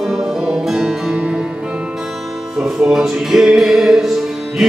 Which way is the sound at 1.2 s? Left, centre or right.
Centre.